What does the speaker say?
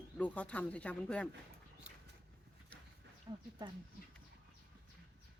ดูเขาทำสิจ้าเพื่อนๆ เอาพี่ตัน